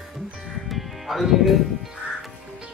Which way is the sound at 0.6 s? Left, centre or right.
Centre.